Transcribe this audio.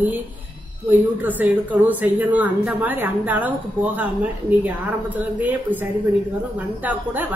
போய் யூட்ரஸை எடுக்கணும் செய்யணும் அந்த மாதிரி அந்த அளவுக்கு போகாமல் நீங்கள் ஆரம்பத்துலேருந்தே இப்படி சரி பண்ணிட்டு வரோம். வந்தால் கூட.